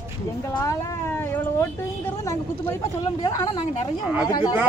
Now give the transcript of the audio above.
எங்களால் எவ்வளோ ஓட்டுங்கிறது நாங்கள் குத்து மதிப்பாக சொல்ல முடியாது. ஆனால் நாங்கள் நிறைய அதுக்கு தான்.